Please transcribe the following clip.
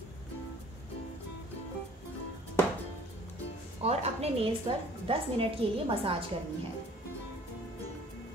और अपने नेल्स पर 10 मिनट के लिए मसाज करनी है।